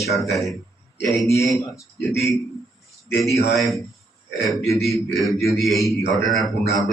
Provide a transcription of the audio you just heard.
সরকারের। যে এই নিয়ে যদি দেরি হয়, যদি এই ঘটনার পুনরাবৃত্তি।